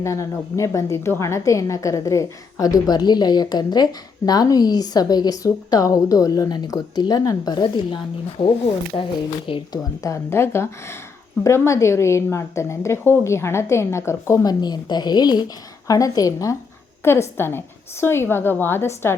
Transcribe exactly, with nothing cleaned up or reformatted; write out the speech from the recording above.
ನಾನು ಒಬ್ಬನೇ ಬಂದಿದ್ದು, ಹಣತೆಯನ್ನು ಕರೆದ್ರೆ ಅದು ಬರಲಿಲ್ಲ, ಯಾಕಂದರೆ ನಾನು ಈ ಸಭೆಗೆ ಸೂಕ್ತ ಹೌದೋ ಅಲ್ಲೋ ನನಗೆ ಗೊತ್ತಿಲ್ಲ, ನಾನು ಬರೋದಿಲ್ಲ, ನೀನು ಹೋಗು ಅಂತ ಹೇಳಿ ಹೇಳ್ತು ಅಂತ ಅಂದಾಗ ಬ್ರಹ್ಮದೇವರು ಏನು ಮಾಡ್ತಾನೆ ಅಂದರೆ ಹೋಗಿ ಹಣತೆಯನ್ನು ಕರ್ಕೊಂಬನ್ನಿ ಅಂತ ಹೇಳಿ ಹಣತೆಯನ್ನು ಕರೆಸ್ತಾನೆ. ಸೊ ಇವಾಗ ವಾದ ಸ್ಟಾರ್ಟ್.